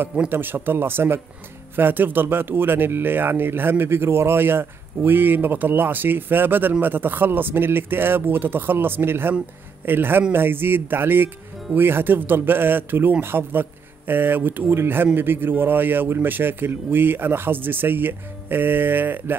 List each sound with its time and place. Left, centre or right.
0.3 s speech: right